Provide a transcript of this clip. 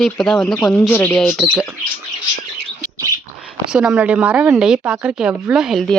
இப்போ தான் வந்து கொஞ்சம் ரெடி ஆகிட்டுருக்கு. ஸோ நம்மளுடைய மரவெண்டை பார்க்குறக்கு எவ்வளோ ஹெல்த்தியாக.